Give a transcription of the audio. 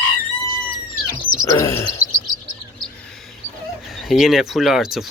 Yine full artı.